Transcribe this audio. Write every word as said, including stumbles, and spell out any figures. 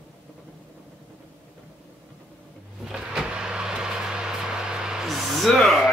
So,